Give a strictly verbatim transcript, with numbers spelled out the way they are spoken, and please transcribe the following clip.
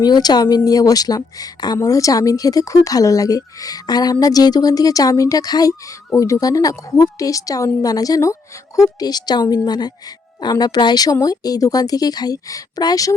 আমিও চাউমিন নিয়ে বসলাম। আমারও চাউমিন খেতে খুব ভালো লাগে। আর আমরা যে দোকান থেকে চাউমিনটা খাই, ওই দোকানে না খুব টেস্ট চাউমিন বানায়, জানো, খুব টেস্ট চাউমিন বানায়। আমরা প্রায় সময় এই দোকান থেকেই খাই, প্রায় সময়।